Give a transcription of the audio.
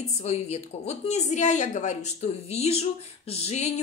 Свою ветку. Вот не зря я говорю, что вижу Женю.